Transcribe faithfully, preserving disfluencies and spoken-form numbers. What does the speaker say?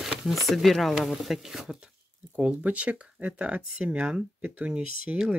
Насобирала вот таких вот колбочек. Это от семян. Петунью сеяла.